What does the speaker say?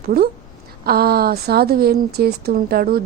ఇప్పుడు ఆ సాధువు ఏం చేస్తూ ఉంటాడు?